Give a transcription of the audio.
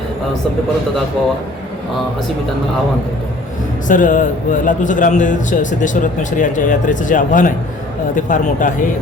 संपेपर्यंत दाखवावा, असे मी त्यांना आवाहन करतो. सर, लातूरचं ग्रामदैवत सिद्धेश्वर रत्नेश्वर यांच्या यात्रेचं जे आव्हान आहे ते फार मोठं आहे.